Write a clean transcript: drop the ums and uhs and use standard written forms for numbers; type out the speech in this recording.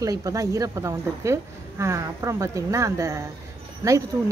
இப்போ தான் ஈரப்பதம் வந்திருக்கு. அப்புறம் பார்த்திங்கன்னா அந்த நைட்டு.